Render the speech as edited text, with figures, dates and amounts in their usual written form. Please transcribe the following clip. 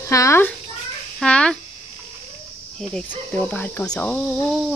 हाँ हाँ, ये देख सकते हो बाहर कौन सा। ओ।